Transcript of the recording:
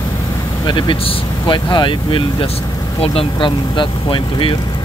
But if it's quite high, it will just fall down from that point to here.